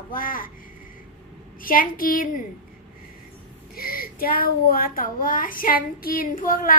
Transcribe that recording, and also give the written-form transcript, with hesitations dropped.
ว่า ฉันกิน เจ้าวัวตอบว่าฉันกินพวกเรา